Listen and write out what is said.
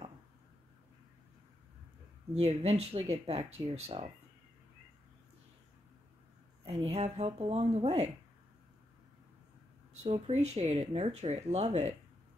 You eventually get back to yourself. And you have help along the way. So appreciate it, nurture it, love it.